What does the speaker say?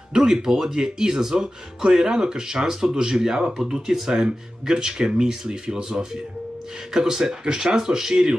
Drugi povod je izazov koji rano kršćanstvo doživljava pod utjecajem grčke misli i filozofije. Kako se kršćanstvo širilo